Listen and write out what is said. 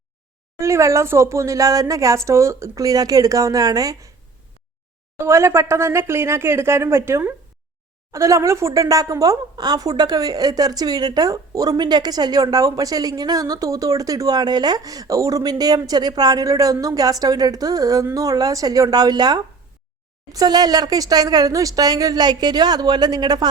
തുള്ളി വെള്ളം സോപ്പും ഒന്നും ഇല്ലാതെ തന്നെ ഗ്യാസ് സ്റ്റവ് ക്ലീനാക്കി എടുക്കാവുന്നതാണ്. അതുപോലെ പെട്ടെന്ന് തന്നെ ക്ലീനാക്കി എടുക്കാനും പറ്റും. അതുപോലെ നമ്മൾ ഫുഡ് ഉണ്ടാക്കുമ്പോൾ ആ ഫുഡൊക്കെ തെറിച്ച് വീണിട്ട് ഉറുമ്പിന്റെയൊക്കെ ശല്യം ഉണ്ടാവും. പക്ഷേ ഇങ്ങനെ ഒന്ന് തൂത്ത് കൊടുത്തിടുവാണെങ്കിൽ ഉറുമ്പിന്റെയും ചെറിയ പ്രാണികളുടെ ഒന്നും ഗ്യാസ് സ്റ്റവിന്റെ അടുത്ത് ഒന്നുമുള്ള ശല്യം ഉണ്ടാവില്ല. ടിപ്സെല്ലാം എല്ലാവർക്കും ഇഷ്ടമായെന്ന് കരുതുന്നു. ഇഷ്ടമായെങ്കിൽ ലൈക്ക് തരിക. അതുപോലെ നിങ്ങളുടെ